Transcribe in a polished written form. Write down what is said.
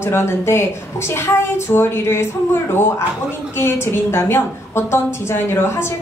들었는데 혹시 하이 주얼리를 선물로 아버님께 드린다면 어떤 디자인으로 하실